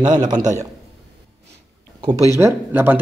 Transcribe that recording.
Nada en la pantalla. Como podéis ver, la pantalla.